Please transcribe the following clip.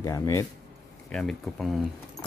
Gamit ko pang.